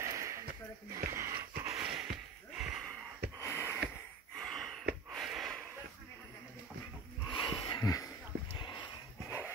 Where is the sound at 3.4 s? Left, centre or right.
Left.